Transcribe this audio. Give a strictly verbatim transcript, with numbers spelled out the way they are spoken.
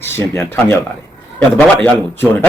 ရှင်ပြန်ထမြောက်လာတယ်။အဲသဘာဝတရားလုံးကိုကျော်နေ။